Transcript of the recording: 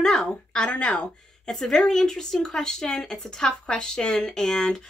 I don't know. It's a very interesting question. It's a tough question, and